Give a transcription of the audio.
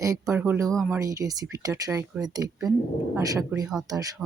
একবার হলেও আমার এই রেসিপিটা ট্রাই করে দেখবেন, আশা করি হতাশ।